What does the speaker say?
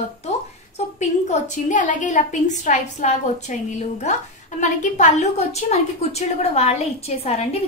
తో. So pink వచ్చింది, అలాగే ఇలా పింక్ స్ట్రైప్స్ లాగా వచ్చాయి నిలువుగా. మనకి పళ్ళుకి వచ్చి మనకి కుచ్చుళ్ళు కూడా వాళ్ళే ఇచ్చేసారండి.